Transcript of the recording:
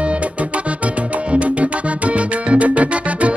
(no speech)